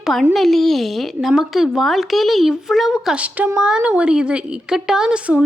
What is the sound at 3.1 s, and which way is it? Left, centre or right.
A woman's voice, right.